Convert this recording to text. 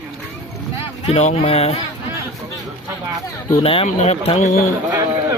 พี่น้องมา ดูน้ำนะครับ ทั้ง